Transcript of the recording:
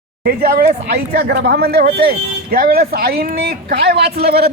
हे ज्यावेळेस आईच्या गर्भामध्ये होते त्यावेळेस आईंनी काय वाचलं बरं?